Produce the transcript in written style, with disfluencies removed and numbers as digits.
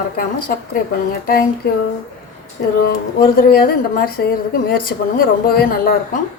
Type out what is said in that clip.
மறக்காமல் சப்ஸ்கிரைப் பண்ணுங்கள். Thank you. ஒரு தடவையாவது இந்த மாதிரி செய்கிறதுக்கு முயற்சி பண்ணுங்கள், ரொம்பவே நல்லாயிருக்கும்.